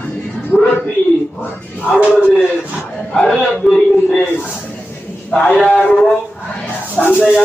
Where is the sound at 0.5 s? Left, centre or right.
Centre.